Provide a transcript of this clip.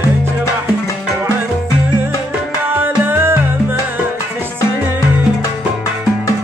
اجرح وعذب على ما تشتهي.